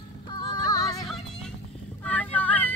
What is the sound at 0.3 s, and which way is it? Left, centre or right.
Music, centre.